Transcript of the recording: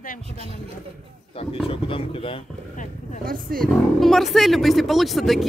Так, еще куда мы кидаем? Марселю. Ну, Марселю бы, если получится, докинуть.